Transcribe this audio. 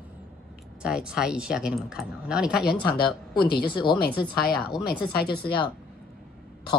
再拆一下给你们看哦。然后你看原厂的问题就是，我每次拆啊，我每次拆就是要。